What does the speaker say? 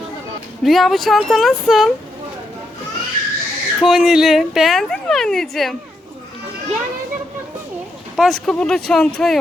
Rüya, bu çanta nasıl? Ponili. Beğendin mi anneciğim? Diğerlerine bakabilir miyim? Başka burada çanta yok.